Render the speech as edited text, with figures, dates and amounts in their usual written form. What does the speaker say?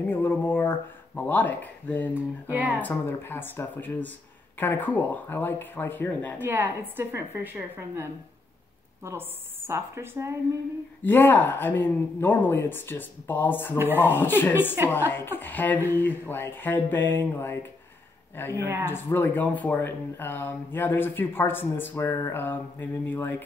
Maybe a little more melodic than some of their past stuff, which is kind of cool. I like hearing that. Yeah, it's different for sure from them. A little softer side, maybe? Yeah, I mean, normally it's just balls to the wall, just like heavy, like headbang, like, you know, just really going for it. And yeah, there's a few parts in this where they made me like